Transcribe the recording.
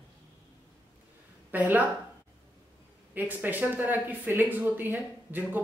पहला, एक स्पेशल तरह की फिलिंग्स होती हैं जिनको